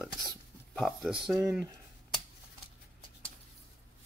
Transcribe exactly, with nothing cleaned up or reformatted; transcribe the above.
Let's pop this in.